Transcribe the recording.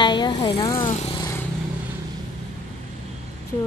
Đây thì nó chưa.